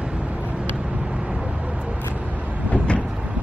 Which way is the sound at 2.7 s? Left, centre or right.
Left.